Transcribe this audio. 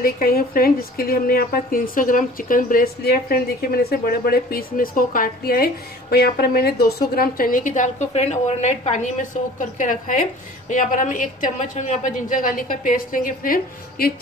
लेकर आई हूँ फ्रेंड, जिसके लिए हमने यहाँ पर 300 gram chicken breast लिया है। फ्रेंड देखिए मैंने इसे बड़े बड़े पीस में इसको काट लिया है। और यहाँ पर मैंने 200 ग्राम चने की दाल को फ्रेंड ओवरनाइट पानी में सोक करके रखा है। और यहाँ पर हम एक चम्मच हम यहाँ पर जिंजर गार्लिक का पेस्ट लेंगे फ्रेंड। ये।